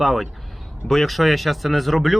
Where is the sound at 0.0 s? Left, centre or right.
Centre.